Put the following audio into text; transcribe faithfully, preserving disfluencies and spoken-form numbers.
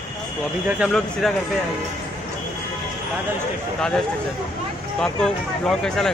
तो अभी इधर से हम लोग सीधा घर पे आएंगे, दादर स्टेशन। दादर स्टेशन। तो आपको ब्लॉग कैसा लगा?